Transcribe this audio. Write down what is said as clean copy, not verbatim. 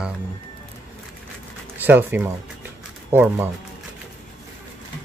selfie mount or mount.